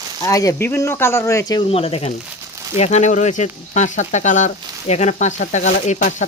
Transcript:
এই যে বিভিন্ন কালার রয়েছে রুমালে দেখেন, এখানেও রয়েছে 5-7টা কালার, এখানে 5-7টা কালার, এই 5-7।